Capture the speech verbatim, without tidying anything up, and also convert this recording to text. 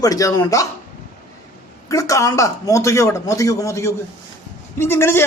പഠിച്ചാന്നുണ്ടാ ഇവിടെ കാണണ്ട. മോത്തേക്ക് നോക്കട്ടെ, മോത്തേക്ക് നോക്ക്, മോത്തേക്ക് നോക്ക്. ഇനി ഇങ്ങനെ ചെയ്യാൻ.